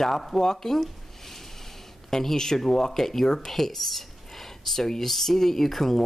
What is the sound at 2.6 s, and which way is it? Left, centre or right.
Speech, centre.